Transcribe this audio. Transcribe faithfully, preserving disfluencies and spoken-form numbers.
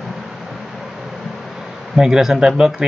Migration table.